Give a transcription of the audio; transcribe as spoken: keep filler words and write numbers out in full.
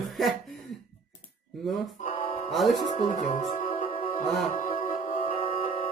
Ну, але щось получилось. А.